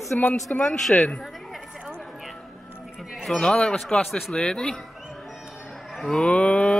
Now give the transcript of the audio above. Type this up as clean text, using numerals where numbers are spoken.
The Monster Mansion. Is it open yet? Don't know, let's go ask this lady. Oh.